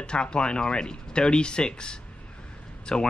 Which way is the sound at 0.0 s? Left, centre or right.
Left.